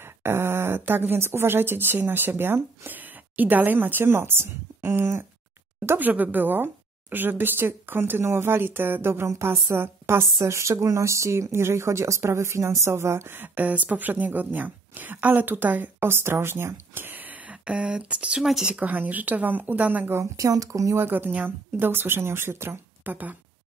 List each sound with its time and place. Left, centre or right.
0.2 s speech: right
5.9 s a woman's voice: right
20.3 s speech: right
20.9 s speech: right